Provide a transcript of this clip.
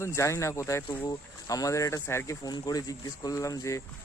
জানি না কোথায়, তবু আমাদের একটা স্যারকে ফোন করে জিজ্ঞেস করলাম যে।